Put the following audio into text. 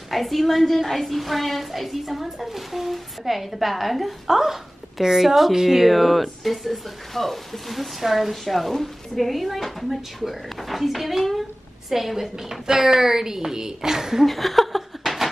I see London, I see France, I see someone's underpants. Okay, the bag. Oh, very so cute. This is the coat. This is the star of the show. It's very like mature. She's giving, say it with me, 30.